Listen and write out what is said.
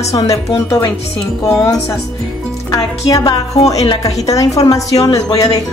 Son de 0.25 onzas. Aquí abajo en la cajita de información les voy a dejar.